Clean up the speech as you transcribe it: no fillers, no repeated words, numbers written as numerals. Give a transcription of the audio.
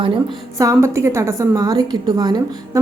സാമ്പത്തിക തടസ്സം മാറിക്കിട്ടുവാനും.